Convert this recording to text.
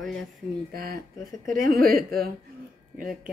올렸습니다. 또 스크램블도 이렇게.